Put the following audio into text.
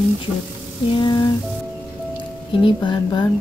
Selanjutnya ini bahan-bahan.